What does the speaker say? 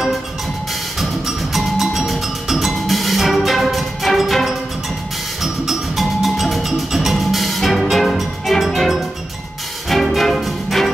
(no speech)